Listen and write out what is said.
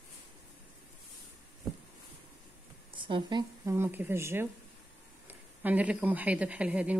صافي هما كيفاش جاو. غندير لكم وحيده بحال هذه.